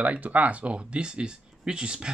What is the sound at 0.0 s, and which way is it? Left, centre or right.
Speech, right.